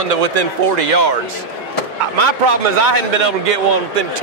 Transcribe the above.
To within 40 yards. My problem is I hadn't been able to get one within